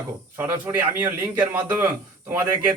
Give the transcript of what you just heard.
সরাসরি আমিও লিঙ্কের মাধ্যমে তোমাদেরকে।